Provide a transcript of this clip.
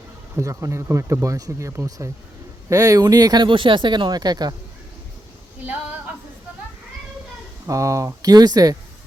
যখন এরকম একটা বয়সে গিয়ে পৌঁছায়। এই উনি এখানে বসে আছে কেন একা একা? ও, কি হয়েছে?